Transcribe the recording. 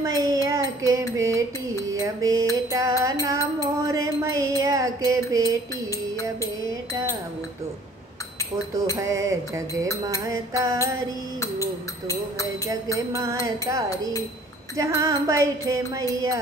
मैया के बेटी या बेटा, ना मोरे मैया के बेटी या बेटा। वो तो है जग महतारी, वो तो है जग महतारी, जहाँ बैठे मैया।